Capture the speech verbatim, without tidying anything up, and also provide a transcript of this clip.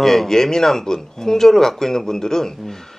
예, 예민한 분, 홍조를 갖고 있는 분들은 음.